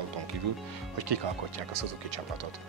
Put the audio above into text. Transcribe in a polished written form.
Autón kívül, hogy kik alkotják a Suzuki csapatot.